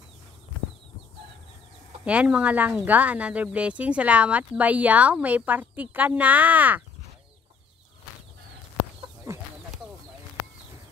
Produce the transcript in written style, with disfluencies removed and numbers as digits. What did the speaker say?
Yan mga langga, another blessing. Salamat, Bayaw. May party ka na. May ano na to, may.